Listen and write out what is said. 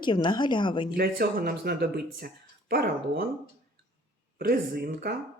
На галявині. Для цього нам знадобиться поролон, резинка.